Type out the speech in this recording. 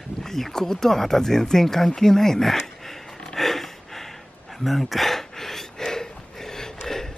遺構とはまた全然関係ないね。なんか。